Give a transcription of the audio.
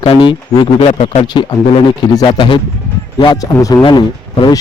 ठिकाणी वेगवेगळ्या प्रकारची आंदोलने केली जात आहेत. याच अनुषंगाने परळी.